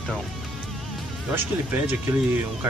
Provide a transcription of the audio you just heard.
Eu acho que ele pede um cartão.